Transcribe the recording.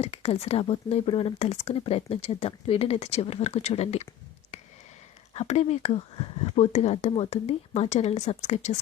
కలిసి రాబోతుందో ఇప్పుడు మనం తెలుసుకునే ప్రయత్నం చేద్దాం. వీడియోని అయితే చివరి వరకు చూడండి, అప్పుడే మీకు పూర్తిగా అర్థమవుతుంది. మా ఛానల్ని సబ్స్క్రైబ్ చేసుకో.